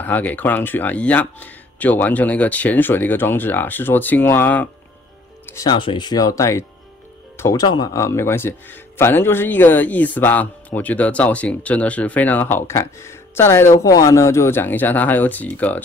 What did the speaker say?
它给扣上去啊，一压就完成了一个潜水的一个装置啊。是说青蛙下水需要戴头罩吗？啊，没关系，反正就是一个意思吧。我觉得造型真的是非常好看。再来的话呢，就讲一下它还有几个。